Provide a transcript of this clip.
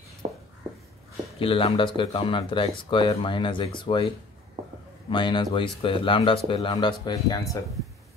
கீழே lambda square common எடுத்துகிற x square minus x y minus y square. Lambda square lambda square cancel.